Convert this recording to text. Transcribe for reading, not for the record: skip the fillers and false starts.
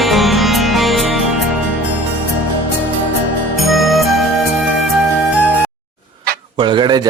ಒಳಗಡೆ.